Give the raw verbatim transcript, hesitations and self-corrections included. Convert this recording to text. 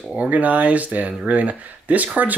Organized and really nice. This card is